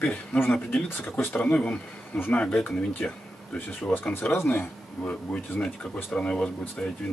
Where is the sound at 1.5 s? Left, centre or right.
Centre.